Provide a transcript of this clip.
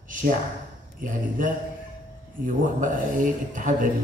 شعر، يعني ده يروح بقى إيه اتحاد.